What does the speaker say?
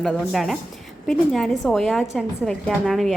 അതുകൊണ്ടാണ്. പിന്നെ ഞാൻ സോയാ ചങ്ക്സ് വെക്കാമെന്നാണ്.